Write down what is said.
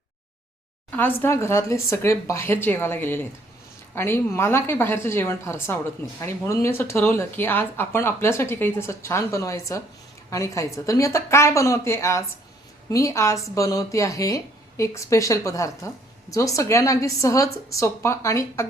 आज ना घरातले सगळे बाहेर जेवायला गेलेले आहेत आणि मला काही बाहेरचं जेवण फारसं आवडत नाही आणि म्हणून मी असं ठरवलं की आज आपण आपल्यासाठी काही तसं छान बनवायचं आणि खायचं. तर मी आता काय बनवते आज? मी आज बनवते आहे एक स्पेशल पदार्थ, जो सगळ्यांना अगदी सहज, सोपा आणि.